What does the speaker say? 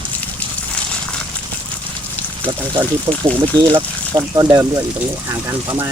รดทั้งต้นที่เพิ่งปลูกเมื่อกี้แล้วต้นเดิมด้วยอยู่ตรงนี้ห่างกันประมาณ